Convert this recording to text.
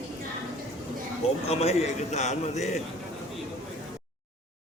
ผมเอามาให้เอกสารมาสิ